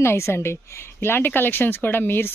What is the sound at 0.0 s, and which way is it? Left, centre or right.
A woman's voice, left.